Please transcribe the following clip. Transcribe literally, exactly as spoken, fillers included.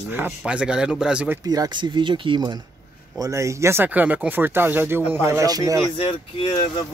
Rapaz, a galera no Brasil vai pirar com esse vídeo aqui, mano. Olha aí. E essa cama é confortável? Já deu um relax Rapaz, já ouvi nela? Dizer que a da